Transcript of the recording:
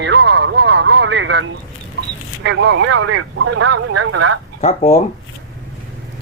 รอเลขกัน เลขน้องแมวเลขเงินทางเงินหยังกันละ ครับผม